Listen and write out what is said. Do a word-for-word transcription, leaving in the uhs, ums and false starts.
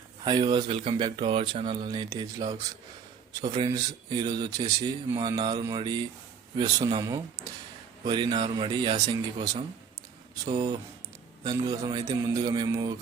Hi viewers, welcome back to our channel అని Tej vlogs. So friends, ఈరోజు వచ్చేసి మా నారుమడి వేస్తున్నాము, వరి నారుమడి యాసంగి కోసం. సో దానికోసం అయితే ముందుగా మేము.